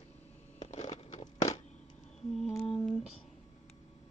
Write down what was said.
And